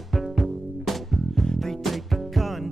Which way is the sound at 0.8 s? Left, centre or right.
Centre.